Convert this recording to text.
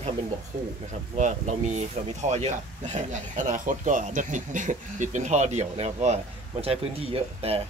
ทำเป็นเบาะคู่นะครับว่าเรามีท่อเยอะ ใหญ่ อนาคตก็อาจจะปิดเป็นท่อเดี่ยวนะครับว่ามันใช้พื้นที่เยอะแต่